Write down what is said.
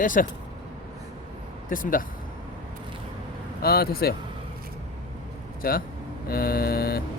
됐어요. 됐습니다. 아, 됐어요. 자,